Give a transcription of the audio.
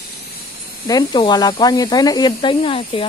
Đến chùa là coi như thấy nó yên tĩnh thôi chị.